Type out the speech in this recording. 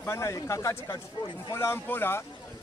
Banaye kakati kati mpola mpola.